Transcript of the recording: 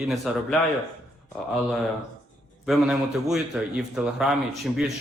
І не заробляю, але ви мене мотивуєте, і в Телеграмі чим більше.